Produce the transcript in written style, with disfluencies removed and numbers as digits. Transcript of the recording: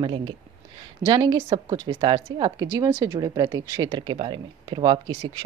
मिलेंगे। जानेंगे सब कुछ विस्तार से आपके जीवन से जुड़े प्रत्येक क्षेत्र के बारे में, फिर वो आपकी शिक्षा।